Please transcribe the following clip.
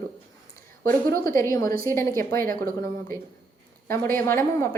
ஒரு குருவுக்கு தெரியும் ஒரு சீடனுக்கு எப்போ இதை கொடுக்கணும் அப்படின்னு. நம்முடைய மனமும்.